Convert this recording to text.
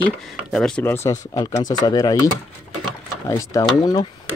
A ver si lo alcanzas a ver ahí. Ahí está uno.